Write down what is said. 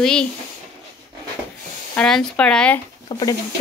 हुई और अंश पड़ा है कपड़े।